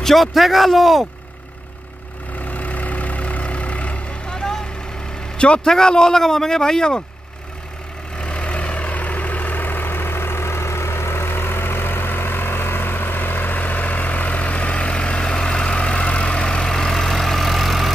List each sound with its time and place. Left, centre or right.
0.0 s a man's voice: centre
2.4 s vehicle: left
4.3 s vehicle: centre
5.4 s a man's voice: left
8.2 s vehicle: left; by 17.9 s centre